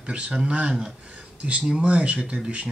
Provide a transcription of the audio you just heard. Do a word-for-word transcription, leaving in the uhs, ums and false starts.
Персонально ты снимаешь это лишнее.